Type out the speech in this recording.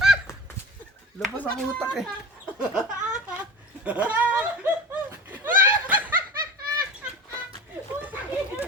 Labas ang utak eh.